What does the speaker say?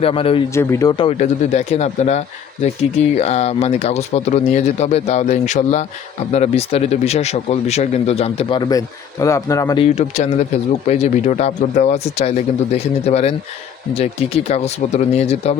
আমার ওই যে ভিডিওটা ওইটা যদি দেখেন আপনারা যে কী কী মানে কাগজপত্র নিয়ে যেতে হবে, তাহলে ইনশাল্লাহ আপনারা বিস্তারিত বিষয় সকল বিষয় কিন্তু জানতে পারবেন। তাহলে আপনারা আমার ইউটিউব চ্যানেলে, ফেসবুক পেজে ভিডিওটা আপলোড দেওয়া আছে, চাইলে কিন্তু দেখে নিতে পারেন যে কী কী কাগজপত্র নিয়ে যেতে হবে।